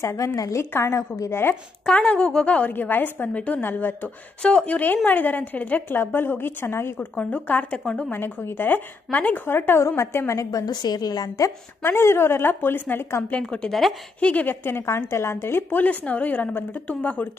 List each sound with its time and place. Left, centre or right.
0.0 s a woman's voice: left
1.9 s a woman's voice: centre; by 7.1 s left
7.2 s a woman's voice: centre
7.8 s a woman's voice: centre
8.1 s a woman's voice: left
9.8 s a woman's voice: left
11.8 s a woman's voice: left
13.4 s a woman's voice: centre
13.7 s a woman's voice: centre
14.2 s a woman's voice: left
15.8 s a woman's voice: left